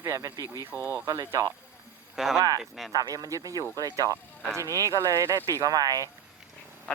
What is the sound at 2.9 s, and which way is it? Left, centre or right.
Speech, right.